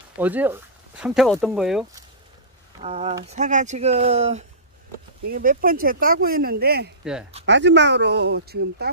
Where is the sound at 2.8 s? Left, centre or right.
Right.